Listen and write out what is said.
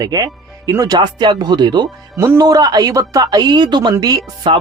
ಇನ್ನು ಜಾಸ್ತಿ ಆಗಬಹುದು ಇದು. 355 ಮಂದಿ.